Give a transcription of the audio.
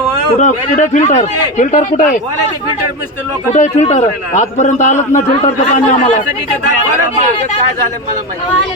कुठं कुठे filter? Filter कुठे आहे? फिल्टर मस्त लोक. कुठे आहे फिल्टर? आजपर्यंत आलंच नाही फिल्टरचं पाणी आम्हाला. काय झालं मला माहिती.